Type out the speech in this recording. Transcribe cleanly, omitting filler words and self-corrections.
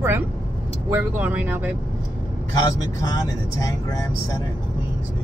Brim. Where are we going right now, babe? Cosmic Con in the Tangram Center in Queens, New